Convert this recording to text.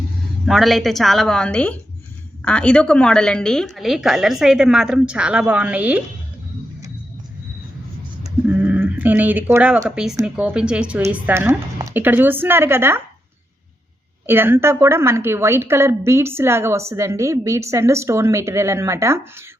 Model అయితే చాలా బాగుంది. ఇదొక మోడల్ అండి. కలర్స్ అయితే మాత్రం చాలా బాగున్నాయి. నేను ఇది కూడా ఒక పీస్ మీకు ఓపెన్ చేసి చూపిస్తాను. ఇక్కడ చూస్తున్నారు కదా, ఇదంతా కూడా మనకి white colour beads లాగా వస్తుందండి. Beads and stone material అనమాట.